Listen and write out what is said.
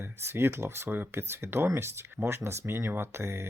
Світло в свою підсвідомість, можна змінювати.